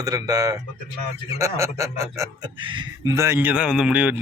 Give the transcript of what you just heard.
52ஆ? 52 வச்சுக்கிறேன், 52 வச்சுக்கிறேன். இந்த இங்கே தான் வந்து முடி.